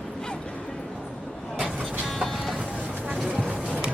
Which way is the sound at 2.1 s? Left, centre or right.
Centre.